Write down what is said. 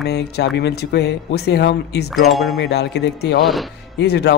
हमें एक चाबी मिल चुकी है, उसे हम इस ड्रॉवर में डाल के देखते हैं और इस ड्रॉवर।